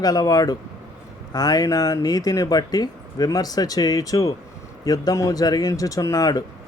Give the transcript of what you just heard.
గలవాడు. ఆయన నీతిని బట్టి విమర్శ చేయుచు యుద్ధము జరిగించుచున్నాడు.